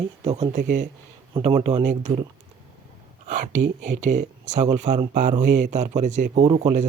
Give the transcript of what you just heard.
তো ওখান থেকে মোটামুটি অনেক দূর হাঁটি, হেঁটে ছাগল ফার্ম পার হয়ে তারপরে যে পৌর কলেজ।